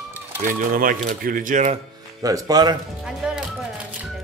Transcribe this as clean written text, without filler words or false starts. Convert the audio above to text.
Prendi una macchina più leggera. Dai, spara. Allora 40.